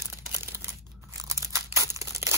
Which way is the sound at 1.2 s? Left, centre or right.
Centre.